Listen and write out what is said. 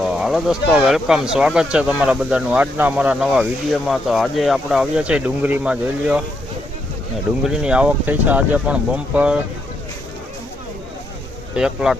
હાલો દોસ્તો, welcome, સ્વાગત છે તમારા બધાનું આજના અમારા નવા વિડીયોમાં. તો આજે આપણે આવ્યા છીએ ડુંગળીમાં, જોઈ લ્યો ને ડુંગળીની આવક થઈ છે આજે પણ બમ્પર 1 લાખ.